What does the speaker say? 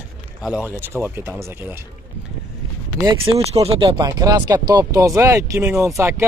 Aloqaga chiqib olib ketamiz, akalar. Nexia 3 ko'rsatyapman. Краска top toza, 2018.